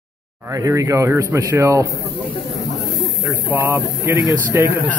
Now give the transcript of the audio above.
All right, here we go. Here's Michelle. There's Bob getting his steak of the